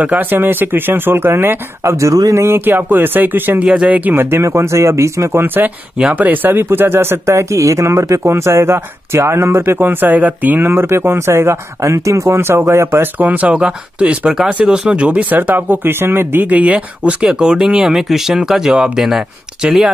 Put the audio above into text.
प्रकार से हमें ऐसे क्वेश्चन सोल्व करने हैं। अब जरूरी नहीं है कि आपको ऐसा ही क्वेश्चन दिया जाए कि मध्य में कौन सा है या बीच में कौन सा है। यहाँ पर ऐसा भी पूछा जा सकता है कि 1 नंबर पे कौन सा आएगा, 4 नंबर पे कौन सा आएगा, 3 नंबर पे कौन सा आएगा, अंतिम कौन सा होगा या फर्स्ट कौन सा होगा। तो इस प्रकार से दोस्तों जो भी शर्त आपको क्वेश्चन में दी गई है उसके अकॉर्डिंग ही हमें क्वेश्चन का जवाब देना है। चलिए।